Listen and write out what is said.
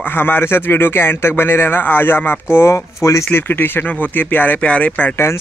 हमारे साथ वीडियो के एंड तक बने रहना। आज हम आपको फुल स्लीव की टी शर्ट में बहुत ही प्यारे प्यारे पैटर्न्स।